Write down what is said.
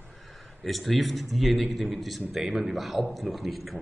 Es trifft diejenigen, die mit diesen Themen überhaupt noch nicht